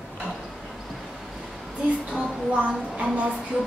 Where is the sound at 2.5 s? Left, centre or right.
Right.